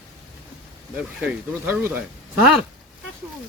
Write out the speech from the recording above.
ব্যবসায়ী। তোমরা থাকো কোথায়? স্যার।